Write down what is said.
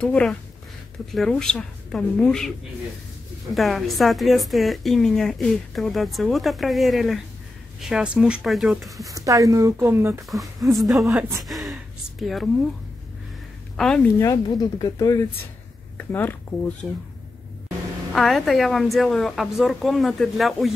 Тура. Тут Леруша, там муж. Да, соответствие имени и Теудат Зеута проверили. Сейчас муж пойдет в тайную комнатку сдавать сперму. А меня будут готовить к наркозу. А это я вам делаю обзор комнаты для